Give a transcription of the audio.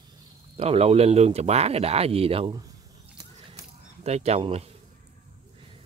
Đó mà lâu lên lương chà bá cái đã gì đâu. Tới chồng rồi.